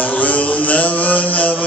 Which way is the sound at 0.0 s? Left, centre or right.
Left.